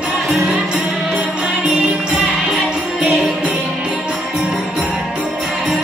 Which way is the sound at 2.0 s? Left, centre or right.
Right.